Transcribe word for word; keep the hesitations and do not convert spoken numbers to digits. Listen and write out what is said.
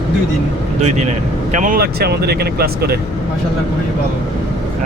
দুই দিন। দুই দিনে। কেমন লাগছে আমাদের এখানে ক্লাস করে? মাশাআল্লাহ, খুবই ভালো।